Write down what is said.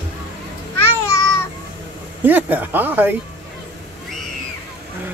Hiya. Yeah, hi.